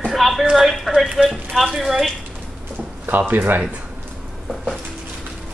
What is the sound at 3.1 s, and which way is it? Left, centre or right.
Speech, right.